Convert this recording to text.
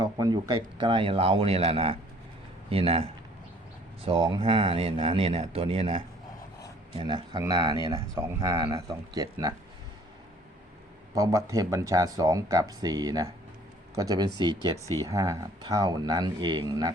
มันอยู่ใกล้ๆเรานี่แหละนะ นี่นะ25นี่นะเนี่ยตัวนี้นะ เนี่ยนะข้างหน้านี่นะ25นะ27นะ เพราะวัดเทพบัญชา2กับ4นะ ก็จะเป็น4745เท่านั้นเองนะ